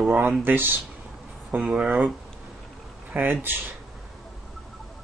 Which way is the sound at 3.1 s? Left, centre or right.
Right.